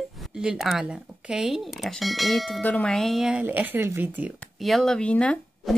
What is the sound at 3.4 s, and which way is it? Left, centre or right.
Speech, right.